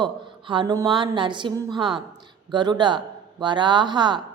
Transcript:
Hanuman, Narasimha, Garuda, Varaha.